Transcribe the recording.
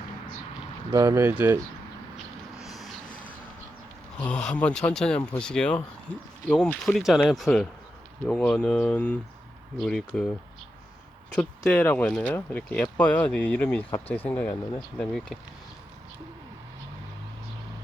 그 다음에 이제 한번 천천히 한번 보시게요. 요건 풀이잖아요, 풀. 요거는 우리 그 촛대라고 했나요? 이렇게 예뻐요. 이름이 갑자기 생각이 안 나네. 그 다음에 이렇게.